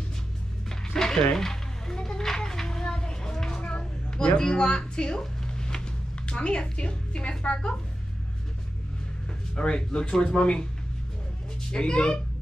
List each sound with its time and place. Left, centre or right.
0.7 s a sound: centre
6.2 s a woman's voice: left
9.6 s a woman's voice: left
11.7 s a woman's voice: left